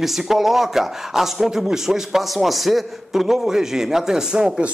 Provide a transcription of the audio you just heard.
Se coloca, as contribuições passam a ser para o novo regime. Atenção, pessoal.